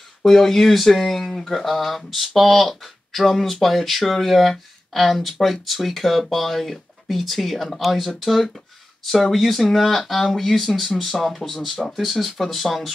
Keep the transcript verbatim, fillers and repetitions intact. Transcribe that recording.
We are using um, Spark, Drums by Arturia, and BreakTweaker by B T and iZotope. So we're using that, and we're using some samples and stuff. This is for the song.